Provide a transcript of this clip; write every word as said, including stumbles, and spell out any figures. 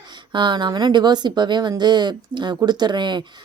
நான் வேணால் டிவோர்ஸ் இப்போவே வந்து கொடுத்துட்றேன்.